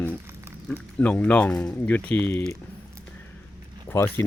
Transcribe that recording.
น้องๆ อยู่ที่ขวาวสิน